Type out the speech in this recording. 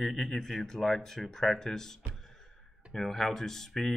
If you'd like to practice, how to speak.